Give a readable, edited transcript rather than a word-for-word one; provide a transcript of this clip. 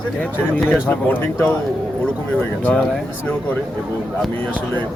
সেদিন থেকে আসলে বন্ডিংটাও ওরকমই হয়ে গেছে। খুবই স্নেহ করে এবং আমি আসলে।